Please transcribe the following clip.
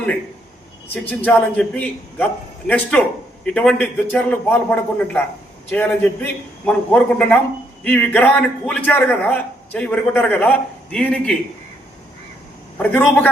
శిక్షించాలని చెప్పి నెక్స్ట్ ఇటువంటి దుశ్చర్యలకు పాల్పడకున్నట్ల చేయాలని చెప్పి మనం కోరుకుంటున్నాం. ఈ విగ్రహాన్ని కూల్చారు కదా, చేయి వరికొట్టారు కదా, దీనికి ప్రతిరూపకంగా.